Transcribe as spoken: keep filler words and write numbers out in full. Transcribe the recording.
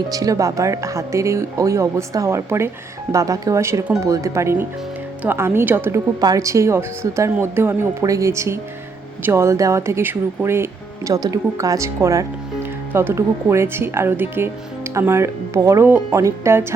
ছিল বাবার হাতের এই ওই অবস্থা হওয়ার পরে বাবাকেও আর সেরকম বলতে পারিনি। তো আমি যতটুকু পারছি এই অসুস্থতার মধ্যেও আমি ওপরে গেছি, জল দেওয়া থেকে শুরু করে যতটুকু কাজ করার ততটুকু করেছি। আর ওদিকে আমার বড় অনেকটা।